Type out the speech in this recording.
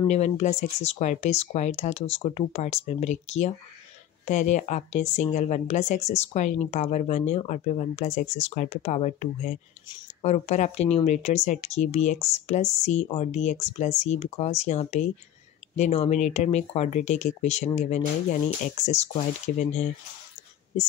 हमने 1 plus x square पे square था तो उसको टू पार्ट्स में ब्रेक किया। पहले आपने single 1 plus x square यानी पावर 1 है और फिर 1 plus x square पे पावर 2 है और ऊपर आपने न्यूमरेटर सेट किए B x plus सी और D x plus C, because यहाँ पे डिनोमिनेटर में quadratic equation given है यानी x square given है। इस।